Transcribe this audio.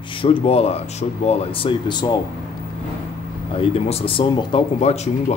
Show de bola, show de bola. Isso aí, pessoal. Aí, demonstração Mortal Kombat 1 do